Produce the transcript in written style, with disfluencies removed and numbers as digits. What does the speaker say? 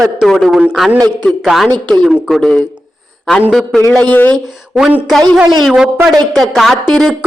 உன் அன்னைக்கு காணிக்கையும் கொடு. அன்பு பிள்ளையே, உன் கைகளில் ஒப்படைக்க காத்திருக்கும்.